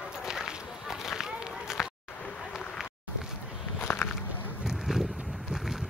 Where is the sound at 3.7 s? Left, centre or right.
Left.